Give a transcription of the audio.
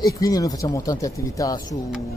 E quindi noi facciamo tante attività su